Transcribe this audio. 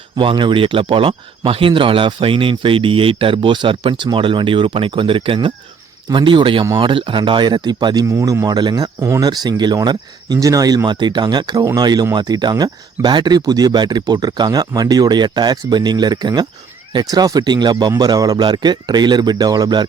வாங்க வீடியோக்குள்ள போகலாம். மஹேந்திராவில் 595 DI turbo Sarpanch model வண்டி விற்பனைக்கு வந்திருக்குங்க. வண்டியுடைய மாடல் 2013 மாடலுங்க. Owner single owner. Engine oil மாற்றிட்டாங்க, க்ரௌன் ஆயிலும் மாற்றிட்டாங்க. பேட்டரி புதிய பேட்டரி போட்டிருக்காங்க. வண்டியுடைய டேக்ஸ் பெண்டிங்கில் இருக்குங்க. எக்ஸ்ட்ரா ஃபிட்டிங்கில் பம்பர் அவைலபிளாக இருக்குது. ட்ரெய்லர் பெட் அவைலபிளாக.